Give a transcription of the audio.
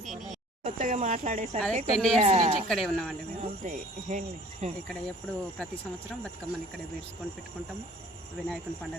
కొత్తగా మాట్లాడేసరికి 10 ఇయర్స్ నుంచి ఇక్కడే ఉన్నామండి మేము. అంతే, ఏం లేదు. ఇక్కడ ఎప్పుడు ప్రతి సంవత్సరం బతుకమ్మని ఇక్కడే పేర్చుకొని పెట్టుకుంటాము. వినాయకుని పండుగ.